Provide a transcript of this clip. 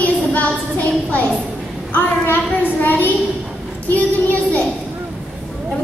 Is about to take place. Are rappers ready? Cue the music.